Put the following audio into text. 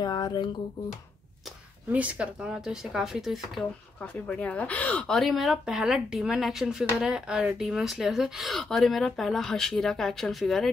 यार Rengoku miss करता हूँ मैं तो इसे काफ़ी, तो इसको काफ़ी बढ़िया लगा। और ये मेरा पहला demon action figure है डीमन स्लेयर से, और ये मेरा पहला हशीरा का एक्शन फिगर है।